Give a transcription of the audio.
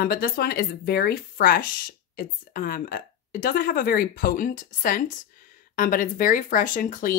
But this one is very fresh. It doesn't have a very potent scent, but it's very fresh and clean.